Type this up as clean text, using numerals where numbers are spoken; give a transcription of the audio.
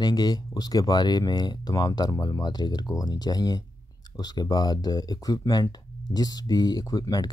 करेंगे उसके बारे में तमाम तर मालूमात रिगर को होनी चाहिए। उसके बाद इक्विपमेंट, जिस भी इक्विपमेंट।